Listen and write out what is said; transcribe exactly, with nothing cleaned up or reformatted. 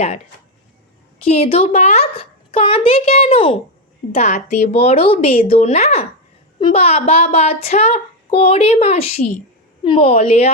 কেঁদো বাঘ কাঁদে কেন, দাঁতে বড় বেদনা, বাবা বাছা করে মাসি বলে।